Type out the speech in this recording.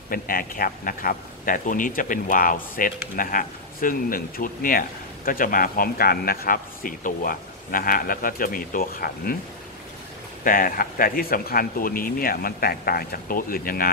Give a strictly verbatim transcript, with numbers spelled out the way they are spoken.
เป็น Air Cap นะครับ แต่ตัวนี้จะเป็นวาล์วเซตนะฮะ ซึ่ง หนึ่ง ชุดเนี่ยก็จะมาพร้อมกันนะครับ สี่ ตัวนะฮะ แล้วก็จะมีตัวขัน แต่แต่ที่สำคัญตัวนี้เนี่ยมันแตกต่างจากตัวอื่นยังไง